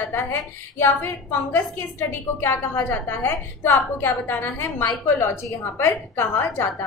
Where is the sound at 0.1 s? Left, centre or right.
Left.